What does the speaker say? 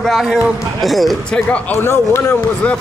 About him. Take off. Oh no, one of them was left.